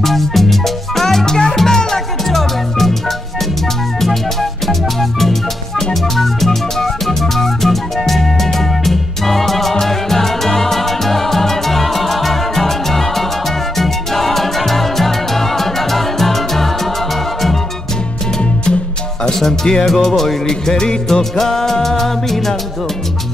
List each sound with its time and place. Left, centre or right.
0.0 s music: centre
2.2 s music: centre
4.0 s music: centre
19.4 s music: centre
20.4 s music: left